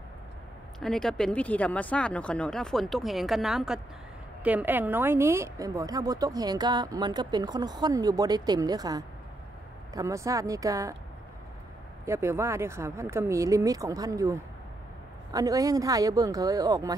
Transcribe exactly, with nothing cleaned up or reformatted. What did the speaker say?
อันนี้ก็เป็นวิธีธรรมชาติเนาะค่ะเนาะถ้าฝนตกแหงก็น้ำก็ เต็มแอ่งน้อยนี้แม่นบ่ถ้าบ่ตกแหงก็มันก็เป็นค่อนๆอยู่บ่ได้เต็มเด้อค่ะ ธรรมชาตินี่ก็ อย่าไปว่าเด้อค่ะมันก็มีลิมิตของพันอยู่ อันนี้เอ้ยแห่งถ่ายอย่าเบิ่งเขาเอ้ยออกมา